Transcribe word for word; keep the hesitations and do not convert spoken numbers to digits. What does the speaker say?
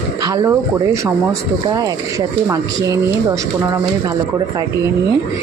ভালো করে সমস্তটা একসাথে মাখিয়ে নিয়ে দশ পনেরো মিনিট ভালো করে ফাটিয়ে নিয়ে।